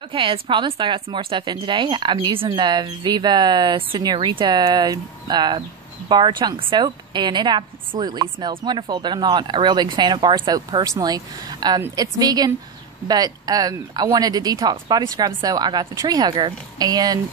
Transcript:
Okay, as promised, I got some more stuff in today. I'm using the Viva Senorita bar chunk soap, and it absolutely smells wonderful, but I'm not a real big fan of bar soap personally. It's vegan, but I wanted a detox body scrub, so I got the Treehugger, and